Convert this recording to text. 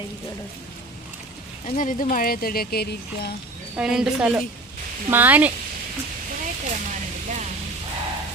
എന്നാൽ ഇത് മഴയത്തെടിയൊക്കെ ഇരിക്കുക. അതിനുണ്ട് സ്ഥലം. മാന്. ഭയങ്കര മാനുണ്ടല്ലേ?